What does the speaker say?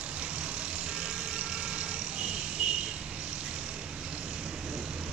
(no speech)